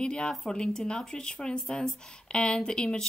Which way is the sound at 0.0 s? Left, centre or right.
Centre.